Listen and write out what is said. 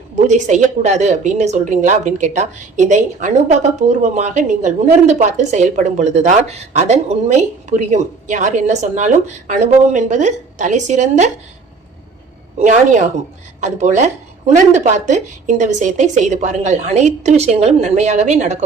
பூஜை செய்யக்கூடாது அப்படின்னு சொல்றீங்களா அப்படின்னு கேட்டா, இதை அனுபவபூர்வமாக நீங்கள் உணர்ந்து பார்த்து செயல்படும் பொழுதுதான் அதன் உண்மை புரியும். யார் என்ன சொன்னாலும் அனுபவம் என்பது தலை சிறந்த ஞானியாகும். அதுபோல உணர்ந்து பார்த்து இந்த விஷயத்தை செய்து பாருங்கள். அனைத்து விஷயங்களும் நன்மையாகவே நடக்கும்.